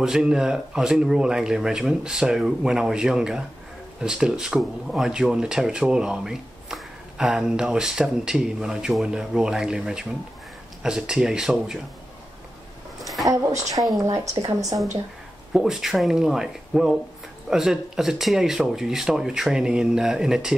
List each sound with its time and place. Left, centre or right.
0.0 s speech: centre
13.3 s a woman's voice: right
15.5 s speech: centre